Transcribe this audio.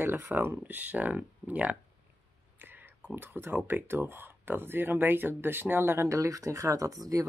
Telefoon. Dus ja, komt goed, hoop ik toch. Dat het weer een beetje sneller in de lift in gaat. Dat het weer